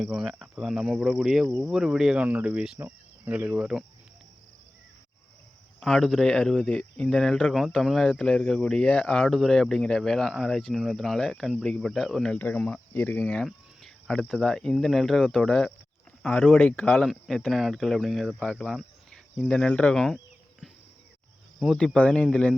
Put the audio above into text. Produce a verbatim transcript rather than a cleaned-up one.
பண்ணிக்கோங்க. அப்போ தான் நம்ம போடக்கூடிய ஒவ்வொரு வீடியோக்கான நோட்டிஃபிகேஷனும் உங்களுக்கு வரும். ஆடுதுறை அறுபது இந்த நெல் ரகம் தமிழ்நாட்டில் இருக்கக்கூடிய ஆடுதுறை அப்படிங்கிற வேளாண் ஆராய்ச்சி நிறுவனத்தினால கண்டுபிடிக்கப்பட்ட ஒரு நெல் ரகமாக இருக்குங்க. அடுத்ததாக இந்த நெல் ரகத்தோட அறுவடை காலம் எத்தனை நாட்கள் அப்படிங்கிறத பார்க்கலாம். இந்த நெல் ரகம் நூற்றி பதினைந்துலேருந்து.